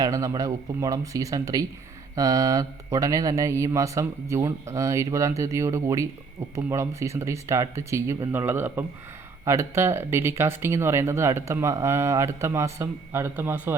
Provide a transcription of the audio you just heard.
നമ്മുടെ ഉപ്പും മുളകും സീസൺ 3 ഉടനെ തന്നെ ഈ മാസം ജൂൺ 20-ാം തീയതിയോട് കൂടി ഉപ്പും മുളകും സീസൺ 3 സ്റ്റാർട്ട് ചെയ്യും എന്നുള്ളത്. അപ്പം അടുത്ത ടെലികാസ്റ്റിംഗ് എന്ന് പറയുന്നത് അടുത്ത മാസം.